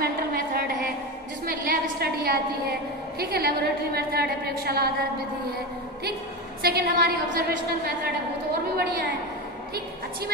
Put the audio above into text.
Method है जिसमें lab study आती है, ठीक है, लेबोरेटरी मेथड है, प्रयोगशाला आधारित विधि है, ठीक। सेकंड हमारी ऑब्जर्वेशनल मेथड है, वो तो और भी बढ़िया है, ठीक, अच्छी।